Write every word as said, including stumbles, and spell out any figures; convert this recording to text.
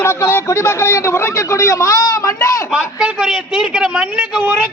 மக்களே, குடிமக்களே என்று உரைக்கக்கூடிய மா மன்னர். மக்கள் குறைய தீர்க்கிற மண்ணுக்கு.